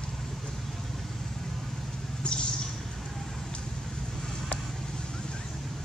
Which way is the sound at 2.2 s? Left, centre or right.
Left.